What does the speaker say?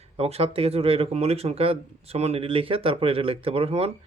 এবং 7 থেকে ছোটো এরকম মৌলিক সংখ্যা সমান এটা লিখে তারপরে এটা লিখতে পারো সমান।